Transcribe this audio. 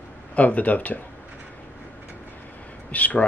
of the dovetail. You